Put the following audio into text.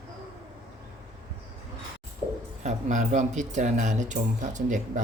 ครับมาร่วมพิจารณาและชมพระสมเด็จบ